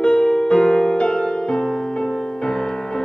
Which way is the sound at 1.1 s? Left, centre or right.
Centre.